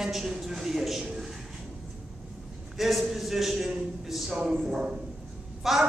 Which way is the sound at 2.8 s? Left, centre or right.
Centre.